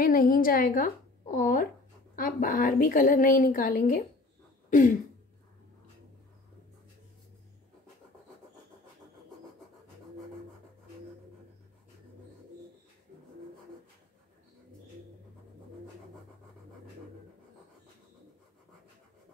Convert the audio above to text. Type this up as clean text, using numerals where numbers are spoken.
नहीं जाएगा और आप बाहर भी कलर नहीं निकालेंगे।